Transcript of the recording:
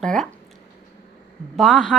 আপনারা বাঁ হাত।